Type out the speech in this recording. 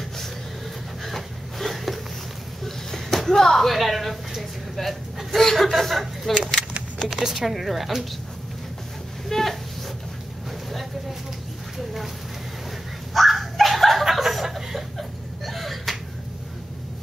Wait, I don't know if it's facing the bed. Let me, we can just turn it around. Good enough.